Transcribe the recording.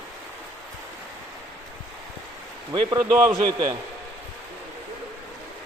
Ви продовжуєте.